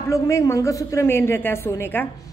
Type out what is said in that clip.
आप लोग में एक मंगलसूत्र मेन रहता है सोने का।